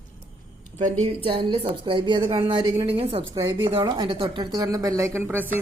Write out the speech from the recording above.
അപ്പോൾ എന്റെ ഈ ചാനൽ സബ്സ്ക്രൈബ് ചെയ്യാതെ കാണുന്ന ആരെങ്കിലും ഉണ്ടെങ്കിൽ സബ്സ്ക്രൈബ് ചെയ്തോളാം. അതിന്റെ തൊട്ടടുത്ത് കാണുന്ന bell icon press.